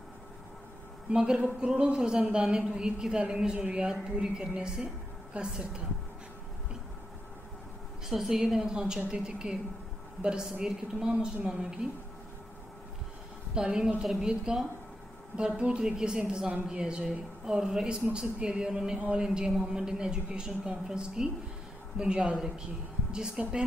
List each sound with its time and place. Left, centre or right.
1.1 s a woman's voice: centre
8.1 s a woman's voice: centre
13.6 s a woman's voice: centre